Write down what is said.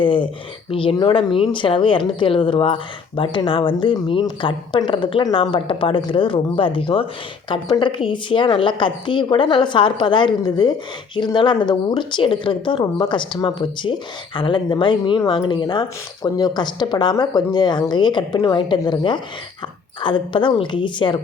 என்னோடய மீன் செலவு 270 ரூபா. பட்டு நான் வந்து மீன் கட் பண்ணுறதுக்குள்ள நான் பட்ட பாடுங்கிறது ரொம்ப அதிகம். கட் பண்ணுறதுக்கு ஈஸியாக நல்லா கத்தி கூட நல்லா ஷார்ப்பாக தான் இருந்தது. இருந்தாலும் அந்த உரித்து எடுக்கிறதுக்கு தான் ரொம்ப கஷ்டமாக போச்சு. அதனால் இந்த மாதிரி மீன் வாங்குனீங்கன்னா கொஞ்சம் கஷ்டப்படாமல் கொஞ்சம் அங்கேயே கட் பண்ணி வாங்கிட்டு வந்துடுங்க. அது இப்போ தான் உங்களுக்கு ஈஸியாக இருக்கும்.